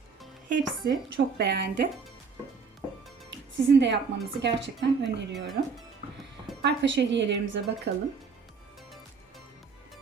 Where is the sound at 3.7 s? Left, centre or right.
Right.